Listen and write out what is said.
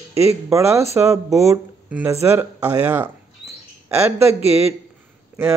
एक बड़ा सा बोर्ड नज़र आया। At the gate.